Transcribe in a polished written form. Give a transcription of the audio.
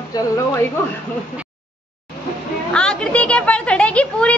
चल लो भाई को। आकृति के बर्थडे की पूरी।